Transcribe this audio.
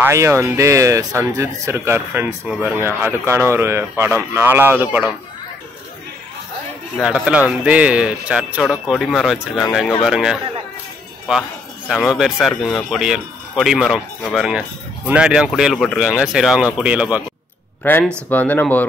ஆயை வந்து சந்திச்சிருக்கார் ஃப்ரெண்ட்ஸ். இங்கே பாருங்க, அதுக்கான ஒரு படம், 4வது படம். இந்த இடத்துல வந்து சர்ச்சோட கொடிமரம் வச்சுருக்காங்க. இங்கே பாருங்க, பா செம பெருசாக இருக்குங்க கொடிமரம். இங்கே பாருங்க, முன்னாடி தான் குடியல் போட்டிருக்காங்க. சரி வாங்க குடியலை பார்க்கலாம் ஃப்ரெண்ட்ஸ். இப்போ வந்து நம்ம ஒரு